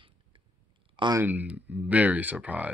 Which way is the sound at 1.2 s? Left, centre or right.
Right.